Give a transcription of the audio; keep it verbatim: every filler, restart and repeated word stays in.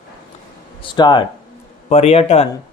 Start. पर्यटन.